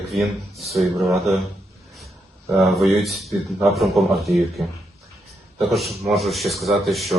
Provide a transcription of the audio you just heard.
Він зі своєю бригадою воюють під напрямком Авдіївки. Також можу ще сказати, що